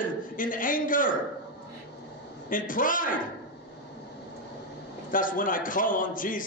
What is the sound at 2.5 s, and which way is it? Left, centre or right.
Speech, left.